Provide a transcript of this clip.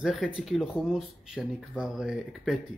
זה חצי קילו חומוס שאני כבר הקפאתי.